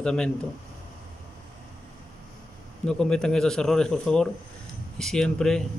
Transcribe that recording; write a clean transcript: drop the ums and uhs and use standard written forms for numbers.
No cometan esos errores, por favor, y siempre.